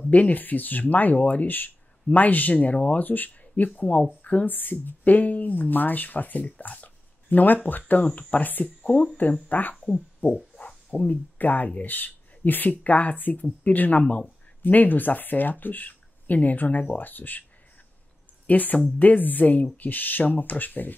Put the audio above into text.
Benefícios maiores, mais generosos e com alcance bem mais facilitado. Não é, portanto, para se contentar com pouco, com migalhas, e ficar assim com o pires na mão, nem nos afetos e nem nos negócios. Esse é um desenho que chama prosperidade.